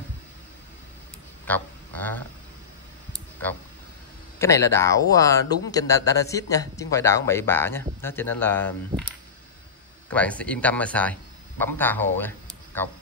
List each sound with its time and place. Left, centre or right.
1.5 s speech: centre
4.4 s speech: centre
10.1 s speech: centre